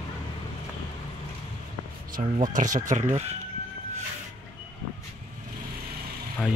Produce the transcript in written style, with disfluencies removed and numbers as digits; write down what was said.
Seger-seger, lur.